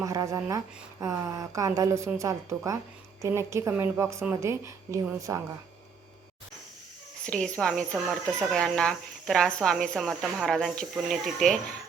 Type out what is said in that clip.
महाराजांना कांदा लसूण चालतो का, ते नक्की कमेंट बॉक्समध्ये लिहून सांगा. श्री स्वामी समर्थ सगळ्यांना. तर आज स्वामी समर्थ महाराजांची पुण्यतिथी.